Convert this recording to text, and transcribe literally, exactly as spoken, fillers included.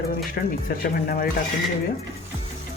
सर्व मिश्रण मिक्सरच्या भांड्यामध्ये टाकून घेऊया.